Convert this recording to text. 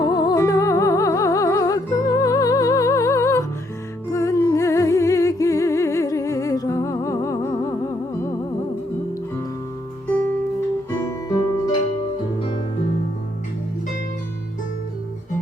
나가 끝내 이기리라.